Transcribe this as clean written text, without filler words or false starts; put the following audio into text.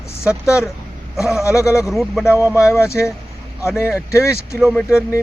17 અલગ અલગ રૂટ બનાવવામાં આવ્યા છે અને 28 કિલોમીટરની.